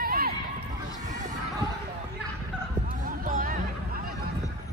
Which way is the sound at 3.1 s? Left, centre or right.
Right.